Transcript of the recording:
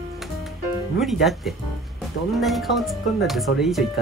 無理だって。どんなに顔突っ込んだってそれ以上いか